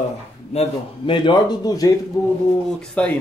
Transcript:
Né, melhor do jeito do que está aí.